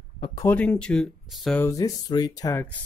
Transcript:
According to so these three tags.